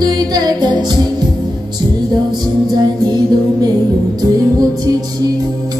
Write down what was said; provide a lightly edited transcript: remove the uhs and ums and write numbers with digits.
对待感情，直到现在你都没有对我提起。